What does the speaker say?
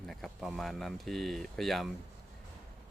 นะครับ ประมาณนั้นที่พยายาม